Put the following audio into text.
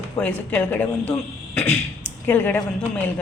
Wise ಕೆಳಗಡೆ ಒಂದು, ಕೆಳಗಡೆ ಒಂದು, ಮೇಲ್ಗಡೆ.